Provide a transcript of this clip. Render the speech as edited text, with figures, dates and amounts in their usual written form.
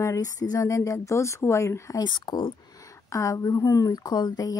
Season. Then there are those who are in high school, whom we call the